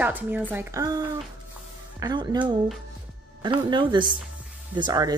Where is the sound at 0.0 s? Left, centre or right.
Centre.